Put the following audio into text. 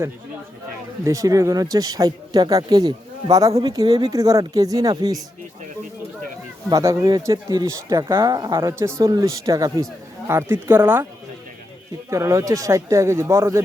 দেশি বেগুন হচ্ছে 60 টাকা কেজি। বাঁধাকপি কীভাবে বিক্রি করেন, কেজি না পিস? বাঁধাকপি হচ্ছে 30 টাকা আর হচ্ছে 40 টাকা পিস। আর তিত করলা? তিত করলা হচ্ছে 60 টাকা কেজি। বড় যে।